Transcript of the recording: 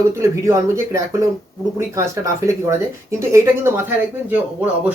পরবর্তীকালে ভিডিও আনবো যে ক্র্যাক হলে পুরোপুরি কাঁচটা না ফেলে কী করা যায়, কিন্তু এইটা কিন্তু মাথায় রাখবেন যে অবশ্যই।